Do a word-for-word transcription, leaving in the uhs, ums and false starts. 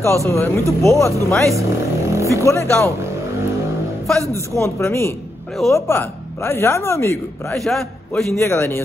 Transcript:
Calça é muito boa, tudo mais. Ficou legal. Faz um desconto pra mim? Falei, opa, pra já, meu amigo, pra já. Hoje em dia, galerinha,